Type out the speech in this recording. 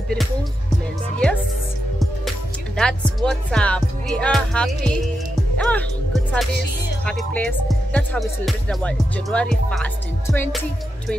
Beautiful place. Yes, that's what's up. We are happy. Good service, happy place. That's how we celebrated our January 1st in 2020.